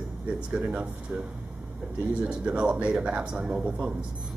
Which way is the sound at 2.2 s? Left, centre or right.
Centre.